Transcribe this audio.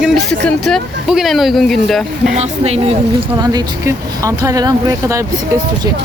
Bugün bir sıkıntı. Bugün en uygun gündü. Ama aslında en uygun gün falan değil çünkü Antalya'dan buraya kadar bisiklet sürecek.